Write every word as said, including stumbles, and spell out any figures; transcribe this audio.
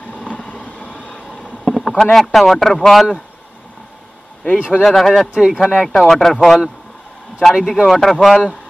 ওখানে একটা ওয়াটারফল, এই সোজা দেখা যাচ্ছে এইখানে একটা ওয়াটারফল, চারিদিকে ওয়াটারফল।